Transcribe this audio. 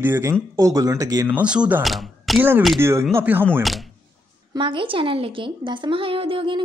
Video එකෙන් ඕගොල්ලන්ට ගේන්න මං සූදානම්. ඊළඟ වීඩියෝ එකෙන් අපි හමු වෙමු. මගේ channel එකෙන් දසමහා යෝධයෝ ගැන.